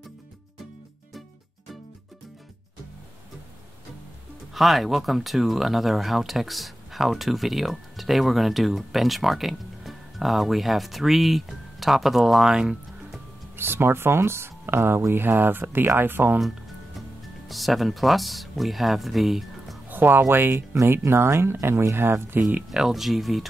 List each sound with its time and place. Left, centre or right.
4.6 s speech: centre
13.6 s speech: right
17.5 s speech: centre
19.9 s speech: right
22.7 s speech: centre